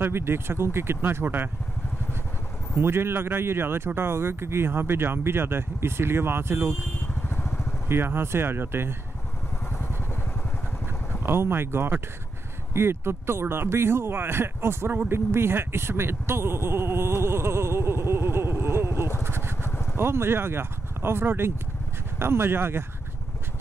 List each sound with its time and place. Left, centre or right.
0.0 s speech: right
2.8 s speech: right
7.9 s speech: right
9.7 s vehicle: left
11.2 s speech: right
19.2 s vehicle: right
19.7 s vehicle: left
20.0 s speech: right